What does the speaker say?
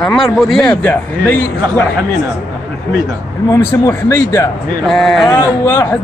عمر بوضياف. حميده. حميده. المهم يسموه حميده. واحد.